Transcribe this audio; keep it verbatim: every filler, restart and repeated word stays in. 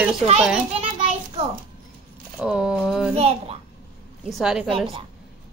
डेढ़ सौ का है। और ये सारे कलर्स।